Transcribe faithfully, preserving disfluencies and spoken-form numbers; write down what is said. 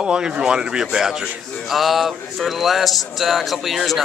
How long have you wanted to be a Badger? Uh, for the last uh, couple years now.